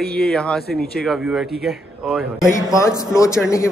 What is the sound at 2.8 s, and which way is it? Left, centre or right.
Speech, centre.